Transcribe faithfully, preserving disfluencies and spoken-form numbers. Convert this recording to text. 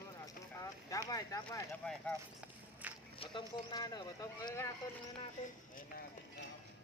ครับจับไว้จับไว้ จับไว้ครับ บ่ต้องก้มหน้าเนอะบ่ต้องเงยหน้าขึ้นเงยหน้าขึ้น เงยหน้าขึ้นครับ